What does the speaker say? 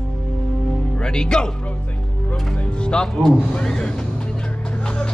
Ready, go! Rotate, rotate. Stop. Very good.